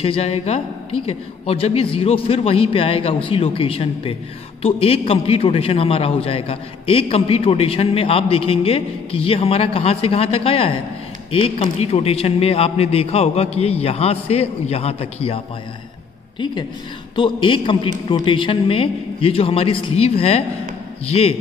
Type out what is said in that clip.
जाएगा, ठीक है। और जब ये ज़ीरो फिर वहीं पे आएगा उसी लोकेशन पे, तो एक कंप्लीट रोटेशन हमारा हो जाएगा। एक कंप्लीट रोटेशन में आप देखेंगे कि ये हमारा कहाँ से कहाँ तक आया है। एक कंप्लीट रोटेशन में आपने देखा होगा कि ये यहाँ से यहाँ तक ही आ पाया है, ठीक है। तो एक कंप्लीट रोटेशन में ये जो हमारी स्लीव है ये।